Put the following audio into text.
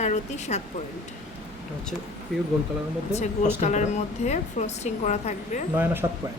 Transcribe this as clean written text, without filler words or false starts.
4 রতি 7 পয়েন্ট। এটা হচ্ছে পিওর গোল্ড কালারের মধ্যে। আচ্ছা, গোল্ড কালারের মধ্যে ফ্রস্টিং করা থাকবে। 9 আনা 7 পয়েন্ট।